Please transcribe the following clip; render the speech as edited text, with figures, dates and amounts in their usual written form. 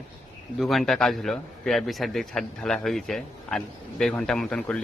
2 ঘন্টা কাজ হলো, প্রায় বিশার দিক ছাদ ঢালা হয়ে গেছে, আর 1.5 ঘন্টা মতন করলে।